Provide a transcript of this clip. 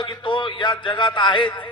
की तो या जगात आहेच.